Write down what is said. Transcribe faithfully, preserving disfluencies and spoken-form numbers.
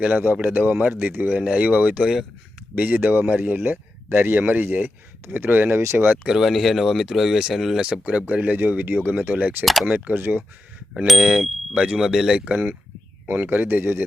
પહેલાં તો આપણે દવા મારી દીધી હોય અને આવ્યા હોય તો એ બીજી દવા મારીએ એટલે દારીએ મરી જાય. તો મિત્રો, એના વિશે વાત કરવાની છે. નવા મિત્રો આવી ચેનલને સબસ્ક્રાઈબ કરી લેજો, વિડીયો ગમે તો like, share, comment કરજો અને બાજુમાં bell icon on કરી દેજો. જે.